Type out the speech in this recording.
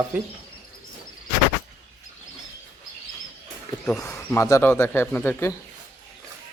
একটু মাজাটাও দেখাই আপনাদেরকে।